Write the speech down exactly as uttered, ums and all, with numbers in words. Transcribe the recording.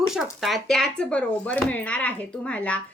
शकता. त्याचबरोबर मिळणार आहे तुम्हाला.